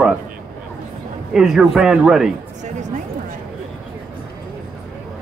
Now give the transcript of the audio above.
Is your band ready? Said his name right.